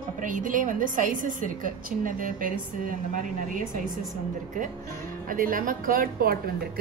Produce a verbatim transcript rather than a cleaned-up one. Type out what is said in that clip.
அப்புறம் இதுலேயே வந்து சைஸஸ் இருக்குது, சின்னது பெருசு அந்த மாதிரி நிறைய சைஸஸ் வந்திருக்கு. அது இல்லாமல் கர்ட் பாட் வந்திருக்கு.